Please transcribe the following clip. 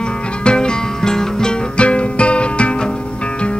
(no speech)